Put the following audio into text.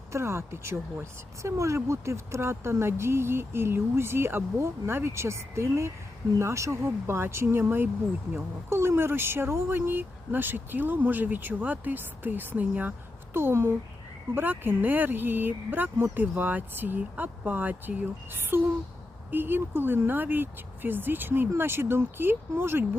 Втрати чогось. Це може бути втрата надії, ілюзії або навіть частини нашого бачення майбутнього. Коли ми розчаровані, наше тіло може відчувати стиснення, втому, брак енергії, брак мотивації, апатію, сум і інколи навіть фізичний. Наші думки можуть бути.